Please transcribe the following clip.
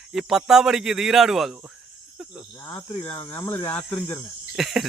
ഈ 10-ാം മണിക്ക് നീരാടുവാ. രാത്രി നമ്മള് രാത്രിഞ്ചരന.